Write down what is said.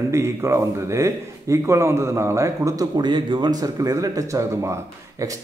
ரெண்டு ஈக்குவலாக வந்தது. ஈக்குவலாக வந்ததுனால கொடுத்தக்கூடிய கிவன் சர்க்கிள் எதில் டச் ஆகுதுமா? எக்ஸ்.